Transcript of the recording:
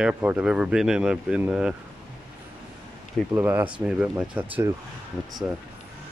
Airport I've ever been in, people have asked me about my tattoo. It's